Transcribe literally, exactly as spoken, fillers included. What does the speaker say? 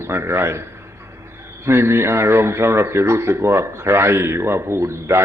อะไร ไม่มีอารมณ์สำหรับจะรู้สึกว่าใครว่าผู้ใด